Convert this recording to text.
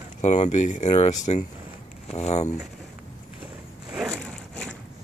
Thought it might be interesting.